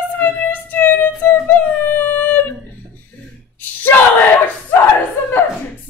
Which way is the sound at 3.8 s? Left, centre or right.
Left.